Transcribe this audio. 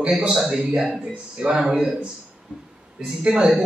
Porque hay cosas delirantes, se van a morir de risa. El sistema de